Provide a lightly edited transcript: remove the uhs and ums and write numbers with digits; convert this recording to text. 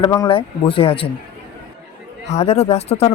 বাংলায় বসে আছেন। হাজারো ব্যস্ততার।